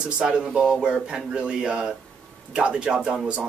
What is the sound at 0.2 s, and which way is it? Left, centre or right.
Speech, centre.